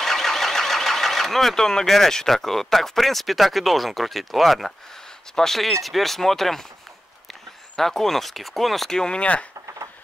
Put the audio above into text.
Ну, это он на горячую так. Так, в принципе, так и должен крутить. Ладно. Пошли, теперь смотрим на куновский. В куновский у меня